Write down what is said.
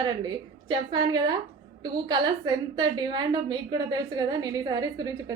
అండి. చెప్పాను కదా, టూ కలర్స్ ఎంత డిమాండ్ మీకు కూడా తెలుసు కదా. నేను ఈ శారీస్ గురించి.